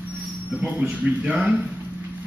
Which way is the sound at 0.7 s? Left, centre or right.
Centre.